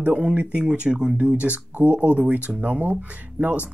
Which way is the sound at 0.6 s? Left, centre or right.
Right.